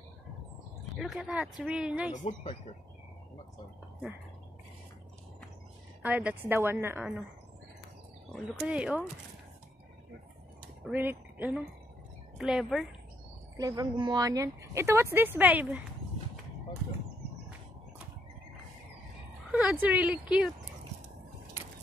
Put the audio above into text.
Look at that. It's really nice. And a woodpecker on that side. Oh, that's the one na ano. Oh, look at it, oh. Really, ano, clever. Clever ang gumawa niyan. Ito, what's this, babe? Okay. It's really cute.